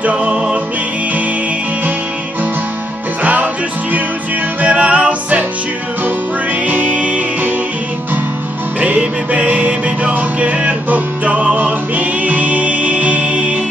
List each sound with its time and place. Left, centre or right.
0.0 s music: right
4.6 s music: right
6.7 s music: right
8.8 s music: right